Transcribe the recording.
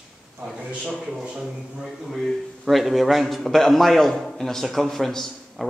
Like in a circular thing right the way. Right the way around. About a mile in a circumference.